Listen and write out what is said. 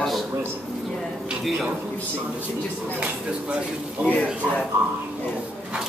Resin. Yeah. Deal. Just glasses. Yeah, exactly. Yeah.